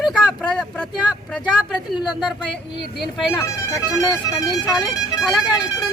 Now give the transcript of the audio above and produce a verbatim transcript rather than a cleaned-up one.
ప్ర- ప్రజా ప్రజాప్రతినిధులందరిపై ఈ దీనిపైన తక్షణమే స్పందించాలి. అలాగే ఇప్పుడు.